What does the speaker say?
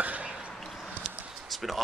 It's been